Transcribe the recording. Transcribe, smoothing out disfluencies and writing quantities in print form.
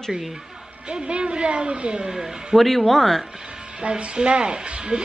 They barely got anything over here. What do you want? Like snacks.